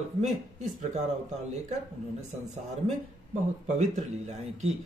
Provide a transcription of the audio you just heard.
में इस प्रकार अवतार लेकर उन्होंने संसार में बहुत पवित्र लीलाएं की।